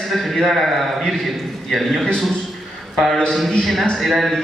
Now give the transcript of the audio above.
Es referida a la Virgen y al Niño Jesús, para los indígenas era el